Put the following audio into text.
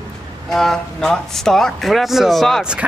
Not stock. What happened to the stock? It's kind